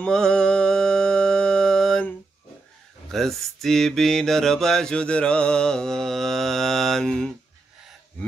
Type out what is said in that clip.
قصتي بين أربع جدران.